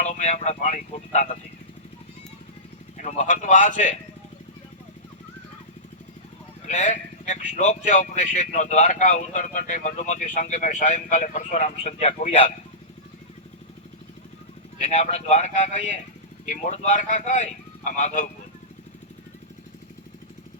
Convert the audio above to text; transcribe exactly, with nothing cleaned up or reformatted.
આપણા પાણી ખૂટતા નથી. એનું મહત્વ આ છે. એટલે એક શ્લોક છે ઉપનિષદનો, દ્વારકા ઉત્તર તટે મધુમતી સંગમે સાયંકાલે પરશુરામ સંધ્યા કુર્યાત. જેને આપણે દ્વારકા કહીએ એ મૂળ દ્વારકા કઈ? આ માધવપુર.